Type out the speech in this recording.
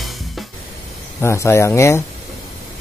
Nah, sayangnya.